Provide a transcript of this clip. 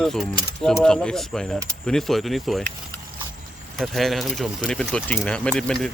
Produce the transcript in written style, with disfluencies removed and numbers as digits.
ซูม 2x ไปนะตัวนี้สวยตัวนี้สวย แท้ๆนะครับท่านผู้ชมตัวนี้เป็นตัวจริงนะไม่ได้